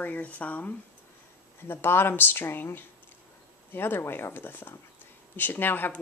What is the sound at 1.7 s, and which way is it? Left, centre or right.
Speech, left.